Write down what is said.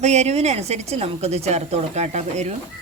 അപ്പോൾ എരിവിനനുസരിച്ച് നമുക്കിത് ചേർത്ത് കൊടുക്കാം കേട്ടോ. എരിവ്.